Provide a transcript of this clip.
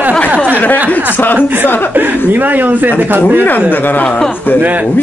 散々。 2万4000円で買ったやつ。ゴミなんだからつって。ね。ゴミ。